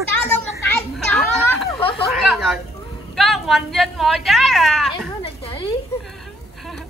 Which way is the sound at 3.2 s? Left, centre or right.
Centre.